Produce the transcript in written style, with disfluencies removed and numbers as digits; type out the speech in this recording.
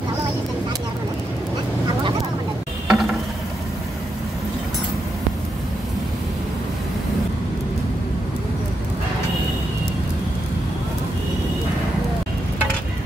(no speech)